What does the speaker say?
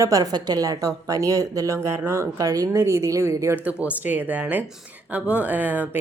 Perfect അല്ല കേട്ടോ, പനിയോ ഇതെല്ലാം കാരണം കഴിയുന്ന രീതിയിൽ വീഡിയോ എടുത്ത് പോസ്റ്റ് ചെയ്തതാണ്. അപ്പോൾ.